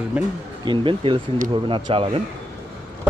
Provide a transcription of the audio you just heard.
আসবেন, কিনবেন, তেল সিএনজি ভরবেন আর চালাবেন।